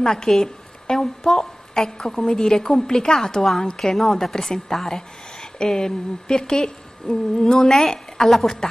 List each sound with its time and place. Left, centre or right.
0.0 s a woman's voice: centre